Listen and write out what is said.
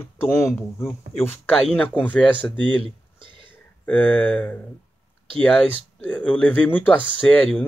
Tombo, viu? Eu caí na conversa dele, que eu levei muito a sério.